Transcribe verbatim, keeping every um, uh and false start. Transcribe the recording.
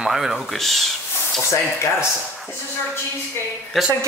Myron ook eens. Of zijn het kaarsen? Het is een soort cheesecake. Dat zijn